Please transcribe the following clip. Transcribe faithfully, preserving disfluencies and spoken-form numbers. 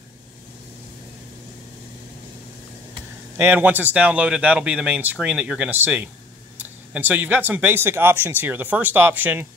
And once it's downloaded, that'll be the main screen that you're gonna see. And so you've got some basic options here. The first option